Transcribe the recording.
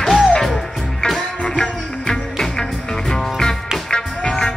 Woo!